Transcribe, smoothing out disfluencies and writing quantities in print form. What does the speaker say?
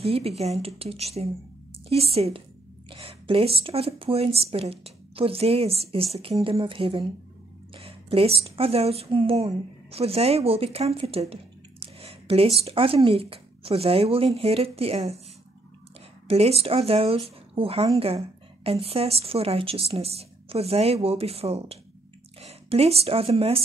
He began to teach them. He said, "Blessed are the poor in spirit, for theirs is the kingdom of heaven. Blessed are those who mourn, for they will be comforted. Blessed are the meek, for they will inherit the earth. Blessed are those who hunger and thirst for righteousness, for they will be filled. Blessed are the merciful,